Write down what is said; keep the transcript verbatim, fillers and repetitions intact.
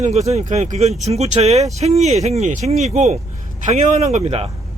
것은 그냥 그건 중고차의 생리예요, 생리. 생리고 당연한 겁니다.